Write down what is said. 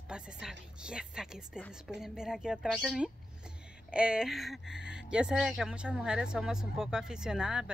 Pasa esa belleza que ustedes pueden ver aquí atrás de mí. Yo sé que muchas mujeres somos un poco aficionadas,